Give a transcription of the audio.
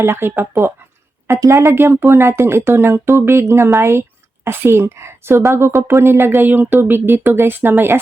Malaki pa po. At lalagyan po natin ito ng tubig na may asin. So bago ko po nilagay yung tubig dito guys na may